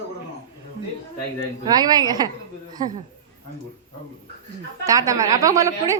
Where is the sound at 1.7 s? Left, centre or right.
Centre.